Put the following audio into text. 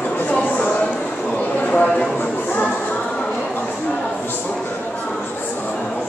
Wiesz co?